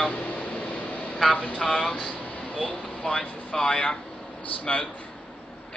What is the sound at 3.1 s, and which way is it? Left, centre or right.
Speech, left.